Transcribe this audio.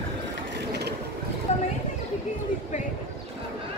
Também eu fiquei ali de pé.